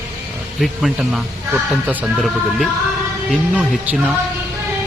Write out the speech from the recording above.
ಟ್ರೀಟ್ಮೆಂಟನ್ನು ಕೊಟ್ಟಂಥ ಸಂದರ್ಭದಲ್ಲಿ ಇನ್ನೂ ಹೆಚ್ಚಿನ.